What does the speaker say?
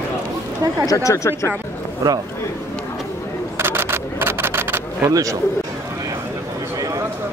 Ček, ček, ček, ček. Bravo. Odlično.